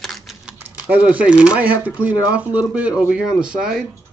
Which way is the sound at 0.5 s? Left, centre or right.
Centre.